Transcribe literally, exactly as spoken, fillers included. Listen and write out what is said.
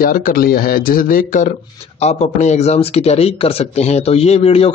तैयार कर लिया है, जिसे देखकर आप अपने एग्जाम्स की तैयारी कर सकते हैं। तो ये वीडियो।